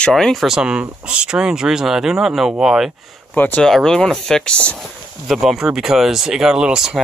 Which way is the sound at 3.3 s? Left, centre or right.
Left.